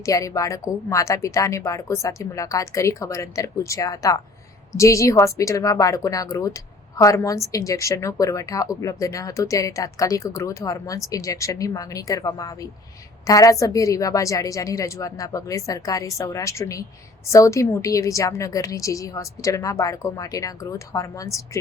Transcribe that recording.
ત્યારે બાળકો, માતા પિતા અને બાળકો સાથે મુલાકાત કરી ખબર અંતર પૂછ્યા હતા. જીજી હોસ્પિટલમાં બાળકોના ગ્રોથ હોર્મોન્સ ઇન્જેક્શનનો પુરવઠા ઉપલબ્ધ ન હતો, ત્યારે તાત્કાલિક ગ્રોથ હોર્મોન્સ ઇન્જેક્શનની માંગણી કરવામાં આવી. ધારાસભ્ય રીવાબા જાડેજાની રજૂઆતના પગલે સરકારે સૌરાષ્ટ્રની સૌથી મોટી એવી જામનગરની જીજી હોસ્પિટલમાં બાળકો માટેના ગ્રોથ હોર્મોન્સ.